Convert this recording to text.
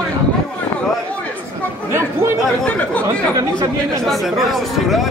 Nemam pojma, Ante ga nikad nije imenovao. Sam ja u suradnji.